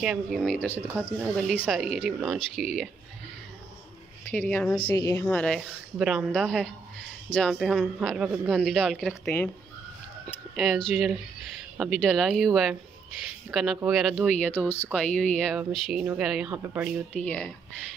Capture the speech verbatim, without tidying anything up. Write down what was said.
क्या मैं इधर से दिखाती हूँ ना, गली सारी ये लॉन्च की हुई है। फिर यहाँ से ये हमारा बरामदा है जहाँ पे हम हर वक्त गंदी डाल के रखते हैं एज़ यूजुअल। अभी डला ही हुआ है, कनक वगैरह धोई है तो वो सुखाई हुई है और मशीन वगैरह यहाँ पे पड़ी होती है।